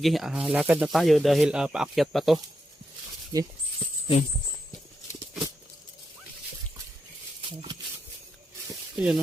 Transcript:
Sige, lakad na tayo dahil paakyat pa to. Sige. Ayan. Ayan.